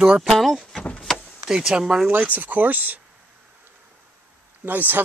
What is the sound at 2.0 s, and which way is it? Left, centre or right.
Speech, right.